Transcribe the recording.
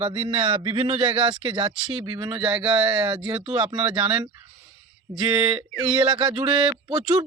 সারাদিন বিভিন্ন জায়গায় আজকে যাচ্ছি, বিভিন্ন জায়গায় যেহেতু আপনারা জানেন যে এই এলাকা জুড়ে প্রচুর।